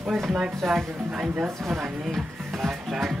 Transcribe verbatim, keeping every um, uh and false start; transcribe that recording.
Where's Mick Jagger? I, that's what I need. Mick Jagger.